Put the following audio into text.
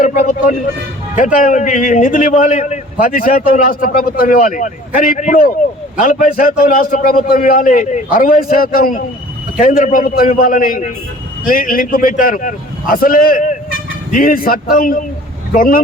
ప్రభుత్వం నిధులు ఇవ్వాలి, 10% రాష్ట్ర ప్రభుత్వం ఇవ్వాలి. కానీ ఇప్పుడు 40% రాష్ట్ర ప్రభుత్వం ఇవ్వాలి, 60% కేంద్ర ప్రభుత్వం ఇవ్వాలని లింకు పెట్టారు. అసలే దీని చట్టం.